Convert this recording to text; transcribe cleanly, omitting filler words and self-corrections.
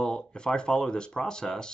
If I follow this process,